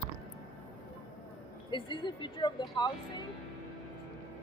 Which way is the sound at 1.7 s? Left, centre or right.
Centre.